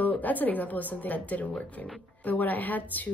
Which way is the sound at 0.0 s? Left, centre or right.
Left.